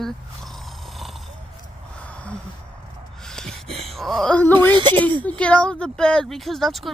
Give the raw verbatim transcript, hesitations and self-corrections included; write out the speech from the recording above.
Uh, Luigi, get out of the bed because that's going.